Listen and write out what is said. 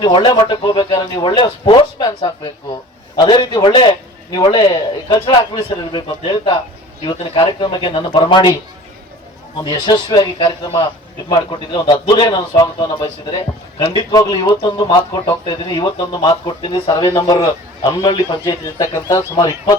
ನೀವು ಒಳ್ಳೆ ಮಟ್ಟಕ್ಕೆ ಹೋಗ್ಬೇಕಾದ್ರೆ ನೀವು ಒಳ್ಳೆ ಸ್ಪೋರ್ಟ್ಸ್ ಮ್ಯಾನ್ಸ್ ಆಗ್ಬೇಕು. ಅದೇ ರೀತಿ ನೀವು ಒಳ್ಳೆ ಕಲ್ಚರಲ್ ಆಕ್ಟಿವಿಸ್ಟ್ ಇರಬೇಕು ಅಂತ ಹೇಳ್ತಾ, ಇವತ್ತಿನ ಕಾರ್ಯಕ್ರಮಕ್ಕೆ ನನ್ನ ಬರಮಾಡಿ ಒಂದು ಯಶಸ್ವಿಯಾಗಿ ಕಾರ್ಯಕ್ರಮ ಇದು ಮಾಡಿಕೊಟ್ಟಿದ್ರೆ, ಒಂದು ಅದ್ದೂರಿಯಾಗಿ ನಾನು ಸ್ವಾಗತವನ್ನು ಬಯಸಿದ್ರೆ, ಖಂಡಿತವಾಗ್ಲೂ ಇವತ್ತೊಂದು ಮಾತು ಕೊಟ್ಟು ಹೋಗ್ತಾ ಇದ್ದೀನಿ, ಇವತ್ತೊಂದು ಮಾತು ಕೊಡ್ತೀನಿ. ಸರ್ವೆ ನಂಬರ್ ಅಮ್ಮನಹಳ್ಳಿ ಪಂಚಾಯತ್ ಇರ್ತಕ್ಕಂಥ ಸುಮಾರು 20.